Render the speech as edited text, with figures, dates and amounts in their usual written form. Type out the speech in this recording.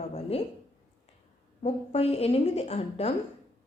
38 అడ్డం.